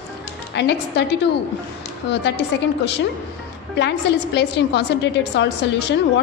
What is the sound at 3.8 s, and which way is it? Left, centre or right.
A woman's voice, left.